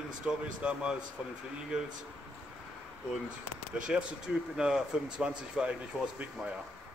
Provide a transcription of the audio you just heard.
Storys damals von den Free Eagles. Und der schärfste Typ in der 25 war eigentlich Horst Bickmeier.